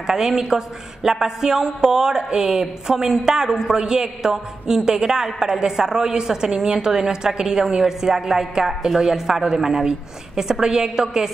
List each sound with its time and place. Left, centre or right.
0.0 s a woman's voice: centre